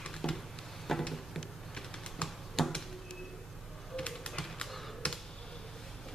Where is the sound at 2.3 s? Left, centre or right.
Centre.